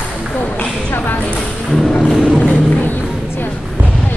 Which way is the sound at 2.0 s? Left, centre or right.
Centre.